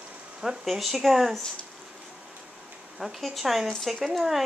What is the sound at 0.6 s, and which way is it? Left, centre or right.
Speech, centre.